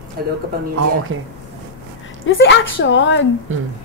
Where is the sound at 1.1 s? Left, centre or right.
Right.